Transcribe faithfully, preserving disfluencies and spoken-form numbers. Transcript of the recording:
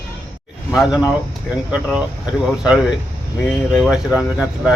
माझं नाव व्यंकटराव हरिभाऊ साळवे. मी रहिवासी रांजण्यातील.